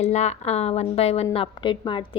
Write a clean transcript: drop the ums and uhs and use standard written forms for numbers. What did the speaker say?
ಎಲ್ಲ one by one update ಮಾಡ್ತೀನಿ.